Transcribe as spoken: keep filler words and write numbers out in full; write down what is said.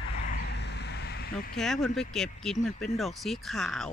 ดอกแคเพิ่นไปเก็บกินมันเป็นดอกสีขาว